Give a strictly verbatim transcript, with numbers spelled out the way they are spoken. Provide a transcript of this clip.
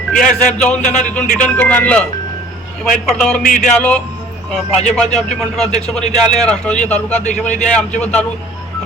P I साहेब जाऊन त्यांना तिथून रिटर्न करून आणलं. हे माहीत पडतावर मी इथे आलो. अ, भाजपाचे आमचे मंडळ अध्यक्ष पण इथे आले, राष्ट्रवादी तालुका अध्यक्ष पण इथे आहे, आमचे पण तालुका.